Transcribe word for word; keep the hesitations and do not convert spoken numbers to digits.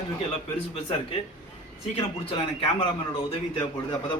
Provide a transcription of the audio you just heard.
இருக்கு, எல்லாம் பெருசு பெருசாக இருக்குது. சீக்கிரம் பிடிச்சலாம். எனக்கு கேமராமேனோட உதவி தேவைப்படுது. அப்போ தான்.